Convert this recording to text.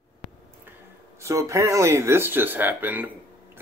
So apparently this just happened.